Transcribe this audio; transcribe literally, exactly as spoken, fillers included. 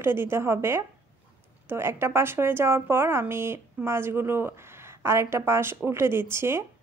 দিতে হবে। তো একটা পাশ হয়ে যাওয়ার পর আমি মাছগুলো আরেকটা পাশ উল্টে দিচ্ছি।